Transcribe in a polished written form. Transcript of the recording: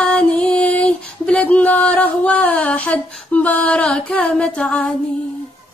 بلادنا راه واحد بركة ما تعاني.